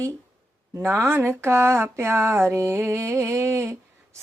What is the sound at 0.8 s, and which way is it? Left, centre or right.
Speech, right.